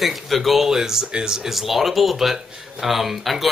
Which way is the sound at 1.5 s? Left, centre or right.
Centre.